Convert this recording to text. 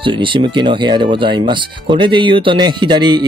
西向きの部屋でございます。これで言うとね、左